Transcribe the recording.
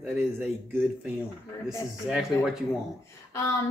That is a good film. This is exactly what you want.